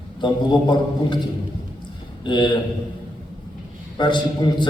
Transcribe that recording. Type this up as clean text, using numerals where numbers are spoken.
Там було пару пунктів. І перший пункт — це